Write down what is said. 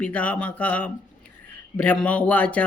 പിതാമഹ. ബ്രഹ്മോവാച.